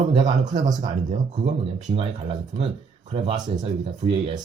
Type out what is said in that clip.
내가 아는 크레바스가 아닌데요. 그건 뭐냐면 빙하에 갈라졌으면 crevasse에서 여기다 VAS.